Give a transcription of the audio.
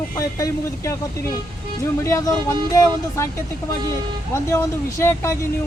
ಕೈ ಮುಗಿದು ಕೇಳ್ಕೊತೀನಿ. ನೀವು ಮೀಡಿಯಾದವ್ರು ಒಂದೇ ಒಂದು ಸಾಂಕೇತಿಕವಾಗಿ ಒಂದೇ ಒಂದು ವಿಷಯಕ್ಕಾಗಿ ನೀವು.